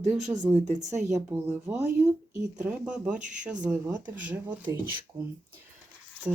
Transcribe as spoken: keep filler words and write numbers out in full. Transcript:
Куди вже злити? Це я поливаю і треба, бачу, що зливати вже водичку.